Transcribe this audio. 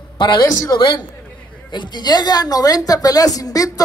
Para ver si lo ven. El que llega a 90 peleas invicto.